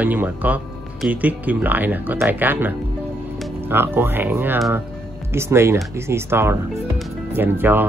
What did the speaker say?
Nhưng mà có chi tiết kim loại nè, có tay cát nè. Đó, của hãng Disney nè, Disney Store nè, dành cho.